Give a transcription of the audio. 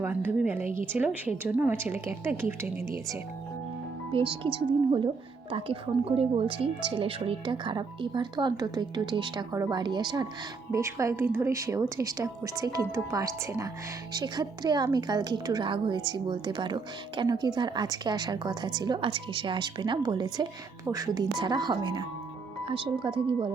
বান্ধবী মেলায় গিয়েছিল, সেই জন্য আমার ছেলেকে একটা গিফট এনে দিয়েছে। বেশ কিছুদিন হলো তাকে ফোন করে বলছি ছেলের শরীরটা খারাপ, এবার তো অন্তত একটু চেষ্টা করো বাড়ি আসার। বেশ কয়েকদিন ধরে সেও চেষ্টা করছে কিন্তু পারছে না। সেক্ষেত্রে আমি কালকে একটু রাগ হয়েছি বলতে পারো, কেন কি তার আজকে আসার কথা ছিল, আজকে সে আসবে না বলেছে, পরশু দিন ছাড়া হবে না। আসল কথা কি বলো?